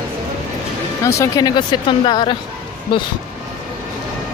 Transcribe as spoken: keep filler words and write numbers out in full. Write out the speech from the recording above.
Non so in che negozietto andare. Buff.